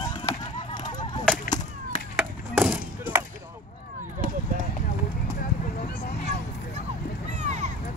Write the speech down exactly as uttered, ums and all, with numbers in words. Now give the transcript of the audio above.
Good arm, good arm. Now, were these out of the lunchbox?